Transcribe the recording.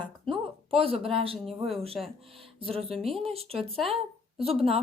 Так, ну, по зображенню ви вже зрозуміли, що це зубна.